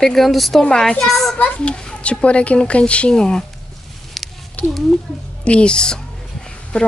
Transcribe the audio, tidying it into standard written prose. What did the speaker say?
Pegando os tomates. Deixa eu pôr aqui no cantinho, ó. Isso.